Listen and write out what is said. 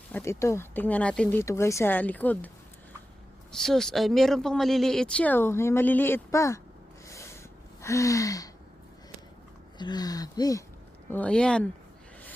At ito, tingnan natin dito guys sa likod. Sus, ay meron pang maliliit siya oh. May maliliit pa. Ay, grabe. Oh, ayan.